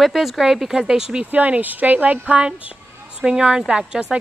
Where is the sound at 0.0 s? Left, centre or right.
Centre.